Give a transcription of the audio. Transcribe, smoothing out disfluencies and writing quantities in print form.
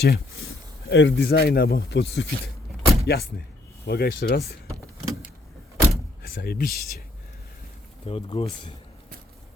Air Designa, bo pod sufit jasny. Uwaga, jeszcze raz. Zajebiście. Te odgłosy.